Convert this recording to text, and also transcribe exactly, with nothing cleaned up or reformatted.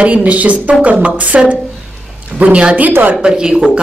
नशिस्तों का मकसद बुनियादी तौर पर ये होगा।